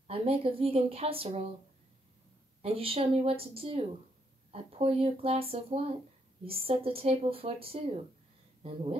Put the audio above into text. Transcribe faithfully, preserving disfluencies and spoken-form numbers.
I make a vegan casserole, and you show me what to do. I pour you a glass of wine, you set the table for two. And when